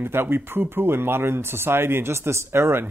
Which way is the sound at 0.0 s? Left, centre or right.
Right.